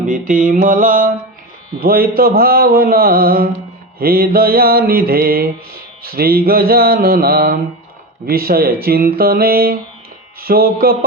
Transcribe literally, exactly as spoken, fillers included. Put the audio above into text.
भीती मला द्वैत भावना, हे दयानिधे श्री गजानना. विषय चिंतने शोक.